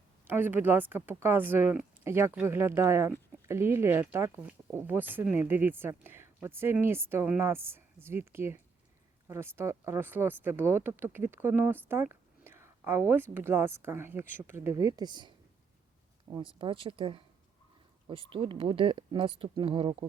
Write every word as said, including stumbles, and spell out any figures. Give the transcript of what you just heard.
Ось, будь ласка, показую, як виглядає лілія так восени. Дивіться, оце місто у нас, звідки росло стебло, тобто квітконос, так? А ось, будь ласка, якщо придивитись, ось, бачите, ось тут буде наступного року.